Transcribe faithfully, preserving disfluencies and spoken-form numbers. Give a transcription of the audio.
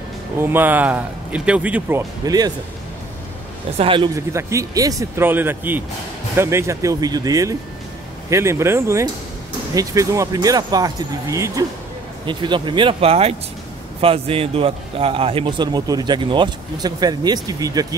Uma... Ele tem o vídeo próprio, beleza? Essa Hilux aqui tá aqui. Esse troller aqui também já tem o vídeo dele. Relembrando, né? A gente fez uma primeira parte de vídeo. A gente fez uma primeira parte fazendo a, a, a remoção do motor e o diagnóstico, que você confere neste vídeo aqui.